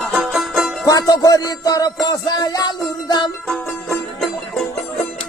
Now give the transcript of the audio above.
কত করি তোর পচা আলুর দাম?